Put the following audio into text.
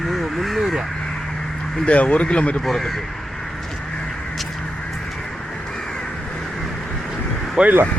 300 ரூபா இந்த 1 கிலோமீட்டர் போகிறதுக்கு. போயிடலாம்.